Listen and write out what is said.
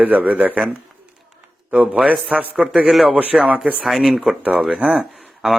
যাবে দেখেন। তো ভয়েস সার্চ করতে গেলে অবশ্যই আমাকে সাইন ইন করতে হবে। হ্যাঁ, আমাকে।